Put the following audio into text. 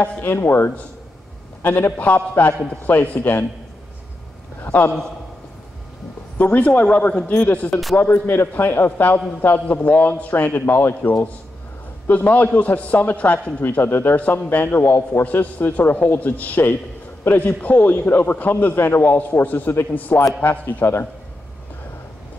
Inwards, and then it pops back into place again. The reason why rubber can do this is that rubber is made of thousands and thousands of long stranded molecules. Those molecules have some attraction to each other. There are some van der Waals forces, so it sort of holds its shape. But as you pull, you can overcome those van der Waals forces so they can slide past each other.